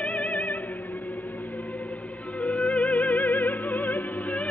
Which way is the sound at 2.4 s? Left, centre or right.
Left.